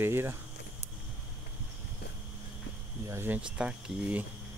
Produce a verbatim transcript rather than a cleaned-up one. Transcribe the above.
E a gente tá aqui.